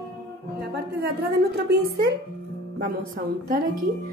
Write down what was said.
La parte de atrás de nuestro pincel vamos a untar aquí.